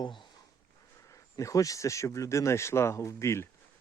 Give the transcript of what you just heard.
Не хочеться, щоб людина йшла в біль.